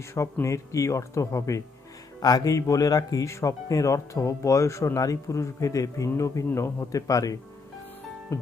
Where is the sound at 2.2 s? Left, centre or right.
Left.